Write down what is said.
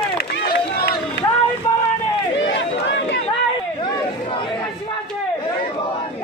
Jai Bhavani! Jai Shivaji!